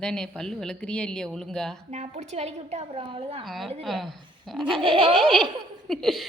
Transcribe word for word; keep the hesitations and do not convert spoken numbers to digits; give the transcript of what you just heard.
தானே பல்லு விளக்குறியா இல்லையா ஒழுங்கா? நான் பிடிச்சி விலக்கி விட்டா அப்புறம் அவ்வளோதான், அழுதுருவேன். ஆ.